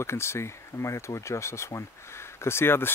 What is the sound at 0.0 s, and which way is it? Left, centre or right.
Speech, left.